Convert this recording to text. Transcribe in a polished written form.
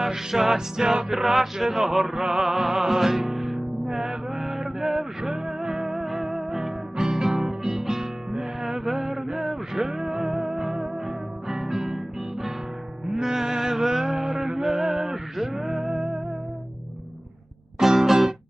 Щастя втраченого рай не верне вже, не верне вже, не верне вже.